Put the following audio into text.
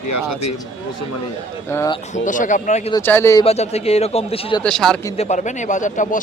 দর্শক আপনারা কিন্তু চাইলে এই বাজার থেকে এরকম দেশি জাতের সার কিনতে পারবেন। এই বাজারটা।